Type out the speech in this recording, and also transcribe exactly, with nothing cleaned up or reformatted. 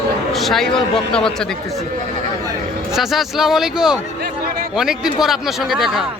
সাইওয়াল বকনা বাচ্চা দেখতেছি। চাচা, আসসালামু আলাইকুম। অনেকদিন পর আপনার সঙ্গে দেখা।